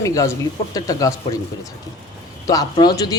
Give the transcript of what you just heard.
আমি গাছগুলি প্রত্যেকটা গাছ পটিং করে থাকি। তো আপনারা যদি